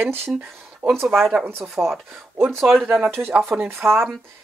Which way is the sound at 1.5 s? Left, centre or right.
Right.